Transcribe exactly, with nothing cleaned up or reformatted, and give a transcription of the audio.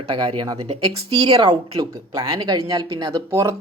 കാര്യമാണ് അതിന്റെ exterior outlook. Plan കഴിഞ്ഞാൽ പിന്നെ അത് പുറത്ത്.